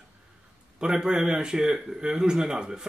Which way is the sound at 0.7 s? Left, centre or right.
Centre.